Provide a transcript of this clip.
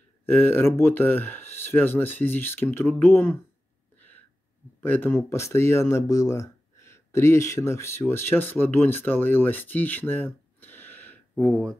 Работа связана с физическим трудом, поэтому постоянно было в трещинах все. Сейчас ладонь стала эластичная. Вот.